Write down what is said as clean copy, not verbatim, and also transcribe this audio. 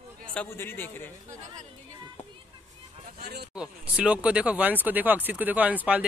सब उधर ही देख रहे हैं। श्लोक को देखो, वंश को देखो, अक्षित को देखो, अंशपाल।